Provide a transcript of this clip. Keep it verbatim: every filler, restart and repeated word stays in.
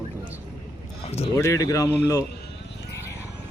ఓడేడు గ్రామంలో.